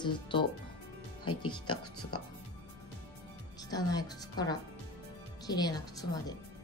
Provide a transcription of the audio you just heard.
ずっと履いてきた靴が、汚い靴から綺麗な靴まで。